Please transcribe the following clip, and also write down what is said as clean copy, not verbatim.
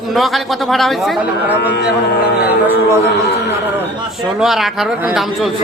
নোয়াখালী কত ভাড়া হয়েছে? ভাড়া বলতে এখন ভাড়া আমরা 16,000 বলছি, 18,000। 16 আর 18 এরকম দাম চলছে।